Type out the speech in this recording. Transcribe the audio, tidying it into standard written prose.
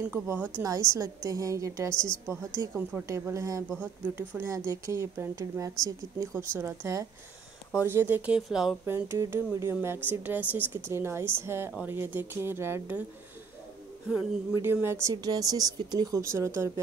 इनको बहुत नाइस लगते हैं। ये ड्रेसेस बहुत ही कंफर्टेबल हैं, बहुत ब्यूटीफुल हैं। देखें ये प्रिंटेड मैक्सी कितनी खूबसूरत है। और ये देखें flower printed medium maxi dresses कितनी नाइस है। और ये देखें red medium maxi dresses कितनी खूबसूरत और।